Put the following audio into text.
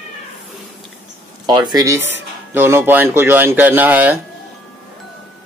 और फिर इस दोनों पॉइंट को ज्वाइन करना है।